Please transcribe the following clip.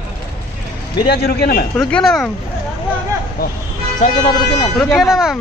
विद्या जी रुकिए ना मैम। रुकिए ना मैम। सर के साथ रुकिए ना। रुकिए ना मैम।